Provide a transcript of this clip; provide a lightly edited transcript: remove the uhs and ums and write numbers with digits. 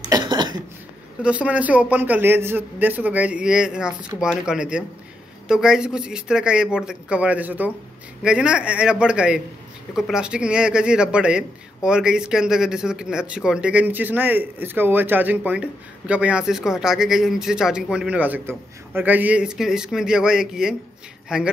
तो दोस्तों मैंने इसे ओपन कर लिया, जैसे देख सकते हो गाइस ये यहाँ से इसको बाहर निकाल लेते हैं। तो गाइस कुछ इस तरह का ये बोर्ड कवर है। जैसे तो गाइस ना रबड़ का है, ये कोई प्लास्टिक नहीं है गाइस, ये रबड़ है। और गाइस इसके अंदर जैसे तो कितनी अच्छी क्वालिटी है। नीचे से ना इसका वो है चार्जिंग पॉइंट, जो आप यहाँ से इसको हटा के गाइस नीचे से चार्जिंग पॉइंट भी लगा सकते हो। और गाइस ये इसमें दिया हुआ है एक ये हैंगर।